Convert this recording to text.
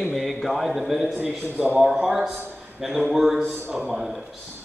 May it guide the meditations of our hearts and the words of my lips.